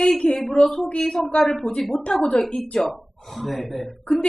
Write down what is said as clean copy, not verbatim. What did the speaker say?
개입으로 소기 성과를 보지 못하고 있죠. 네. 근데.